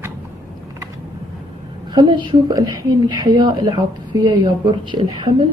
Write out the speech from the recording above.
خلينا نشوف الحين الحياة العاطفية يا برج الحمل.